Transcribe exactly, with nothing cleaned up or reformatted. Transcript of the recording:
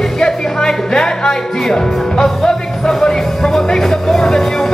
Get behind that idea of loving somebody for what makes them more than you.